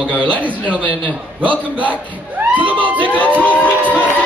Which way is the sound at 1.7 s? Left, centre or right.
Right.